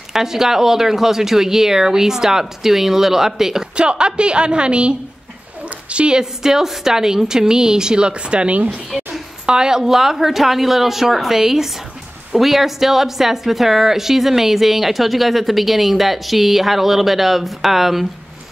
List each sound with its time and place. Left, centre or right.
0.1 s speech: centre
3.7 s a woman's voice: right
8.9 s a sound: centre
9.5 s a woman's voice: centre